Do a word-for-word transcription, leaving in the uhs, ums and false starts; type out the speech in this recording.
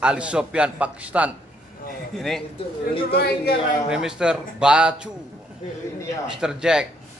Ali Sofian Pakistan. Ini ini Mister Bacu, Mister Jack.